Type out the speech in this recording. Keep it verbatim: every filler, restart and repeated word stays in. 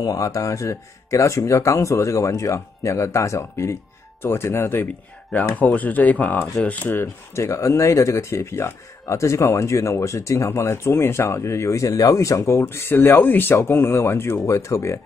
王啊，当然是给它取名叫钢索的这个玩具啊，两个大小比例做个简单的对比。然后是这一款啊，这个是这个 N A 的这个铁皮啊啊，这几款玩具呢，我是经常放在桌面上啊，就是有一些疗愈小功、疗愈小功能的玩具，我会特别。